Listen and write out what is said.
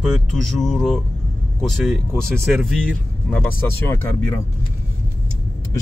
Peut toujours kose servir na bastation ya carburant.